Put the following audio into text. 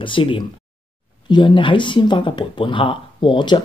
嘅思念，讓你喺鮮花嘅陪伴下，和着。